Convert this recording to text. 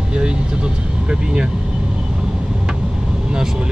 Я, видите, тут в кабине нашего.